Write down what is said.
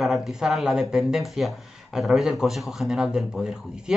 Garantizaran la dependencia a través del Consejo General del Poder Judicial.